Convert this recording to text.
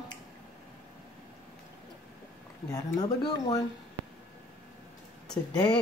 Got another good one. Today